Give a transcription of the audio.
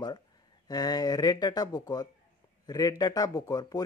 Red data বুকৰ।